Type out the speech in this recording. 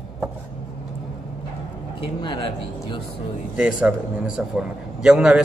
Qué maravilloso es. En esa forma. Ya una vez